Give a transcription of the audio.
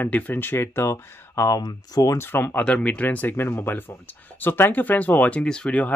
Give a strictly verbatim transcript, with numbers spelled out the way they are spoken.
And differentiate the um, phones from other mid-range segment mobile phones. So thank you friends for watching this video.